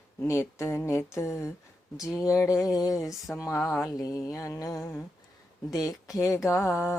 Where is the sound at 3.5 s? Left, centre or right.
Left.